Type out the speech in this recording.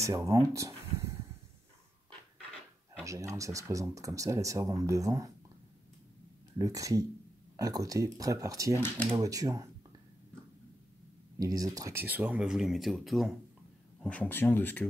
Servante. Alors, en général, ça se présente comme ça, la servante devant, le cri à côté, prêt à partir, la voiture. Et les autres accessoires, vous les mettez autour en fonction de ce que